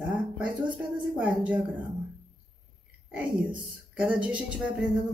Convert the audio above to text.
Tá? Faz duas pedras iguais no diagrama. É isso. Cada dia a gente vai aprendendo.